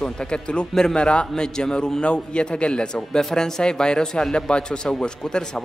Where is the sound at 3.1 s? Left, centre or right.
Centre.